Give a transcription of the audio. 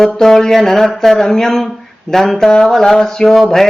తోల్య ననర్త రమ్యం దంతావలాస్యో భయ.